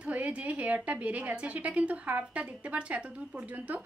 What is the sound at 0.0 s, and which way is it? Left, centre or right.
Speech, centre.